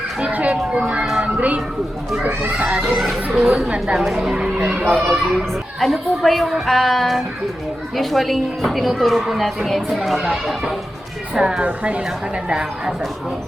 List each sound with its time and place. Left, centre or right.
0.2 s a child's voice: right
1.0 s music: centre
1.4 s a child's voice: right
2.6 s speech: centre
4.9 s speech: centre
11.3 s speech: centre
11.6 s a child's voice: right